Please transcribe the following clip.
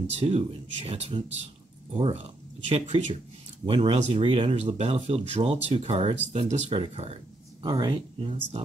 2, Enchantment Aura. Enchant creature. When Rousing Read enters the battlefield, draw 2 cards, then discard a card. All right, yeah, that's not